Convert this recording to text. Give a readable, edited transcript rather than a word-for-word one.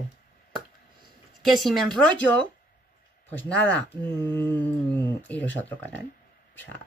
Que si me enrollo, pues nada, iros a otro canal. O sea,